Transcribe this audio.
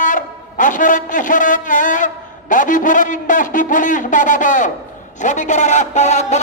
আসার উদ্দেশ্য গাজীপুরের ইন্ডাস্ট্রি পুলিশ বাধা দেয়, শ্রমিকেরা রাস্তায় আন্দোলন।